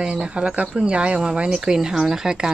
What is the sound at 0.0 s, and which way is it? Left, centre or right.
Speech, right.